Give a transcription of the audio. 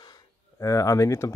Am venit un